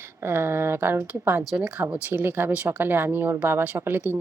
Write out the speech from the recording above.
কারণ কি পাঁচজনে খাবো, ছেলে খাবে সকালে, আমি, ওর বাবা, সকালে তিন।